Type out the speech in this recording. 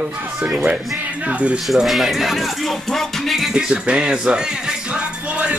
Some cigarettes. You do this shit all night, my nigga. Get your bands up.